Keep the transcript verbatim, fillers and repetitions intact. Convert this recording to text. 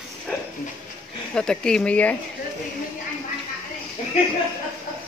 សុទ្ធតែគីមីហើយ។